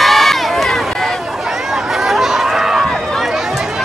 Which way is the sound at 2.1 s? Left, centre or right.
Centre.